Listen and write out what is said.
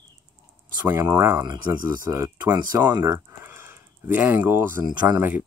swing them around. And since it's a twin cylinder, the angles and trying to make it